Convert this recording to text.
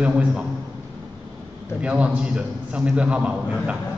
用，为什么？你不要忘记了，上面这个号码我没有打。